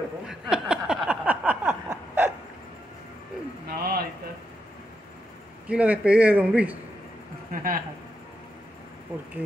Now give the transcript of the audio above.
No, ahí está. Aquí la despedida de don Luis. Porque